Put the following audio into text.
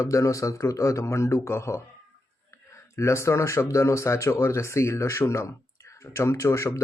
શબ્દનો સંસ્કૃત અર્થ મંડુકઃ. લસણ શબ્દનો સાચો અર્થ સી લશુનમ. ચમચો શબ્દ.